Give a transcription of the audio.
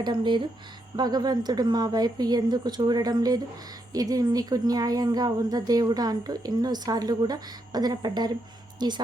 లేదు? భగవంతుడు మా వైపు ఎందుకు చూడడం లేదు? ఇది నీకు న్యాయంగా ఉందా దేవుడా అంటూ ఎన్నోసార్లు కూడా మదనపడ్డారు. ఈ.